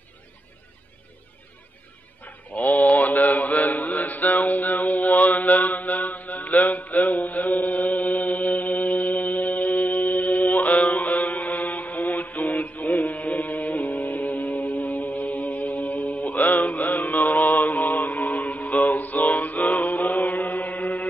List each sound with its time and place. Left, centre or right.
2.2 s mantra: left